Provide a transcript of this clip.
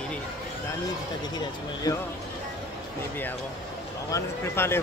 दामी जुत्ता देखिरहेको छु मैले हो। मेबी अब भगवान्को कृपाले।